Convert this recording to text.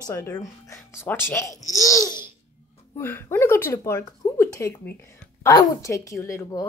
I do. Let's watch it. When I go to the park, who would take me? I would take you, little boy.